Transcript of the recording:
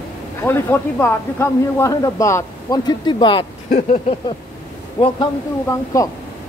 Only 40 baht. You come here 100 baht, 150 baht. Welcome to Bangkok.